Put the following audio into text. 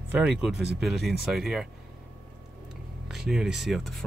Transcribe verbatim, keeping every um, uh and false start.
Very good visibility inside here. Clearly see out the front.